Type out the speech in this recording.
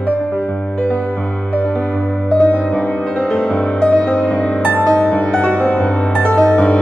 (no speech)